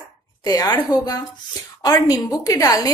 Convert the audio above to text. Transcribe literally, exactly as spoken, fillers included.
तैयार होगा। और नींबू के डालने।